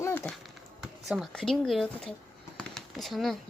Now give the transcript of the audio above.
꾸며도 돼요. 그래서 막 그림 그려도 되고. 근데 저는.